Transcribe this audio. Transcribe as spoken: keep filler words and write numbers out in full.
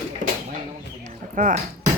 ก็